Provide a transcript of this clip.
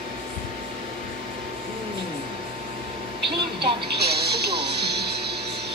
Please stand clear of the doors.